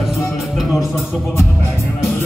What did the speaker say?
Szuper tenor szaxofon.